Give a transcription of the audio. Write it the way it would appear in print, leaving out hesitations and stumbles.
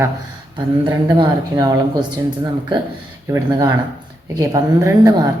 12 മാർക്കിനോളം questions നമുക്ക് ഇവിടുന്ന് കാണാം. Okay, 12 mark.